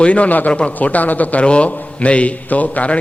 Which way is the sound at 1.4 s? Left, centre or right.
Left.